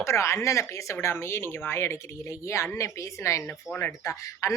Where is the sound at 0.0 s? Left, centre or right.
Left.